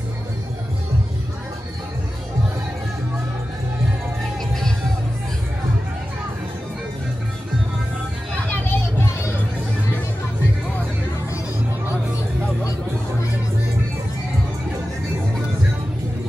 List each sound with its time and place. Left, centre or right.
8.6 s vehicle: left